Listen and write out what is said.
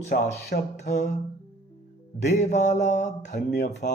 चा शब्द. देवाला धन्यवाद.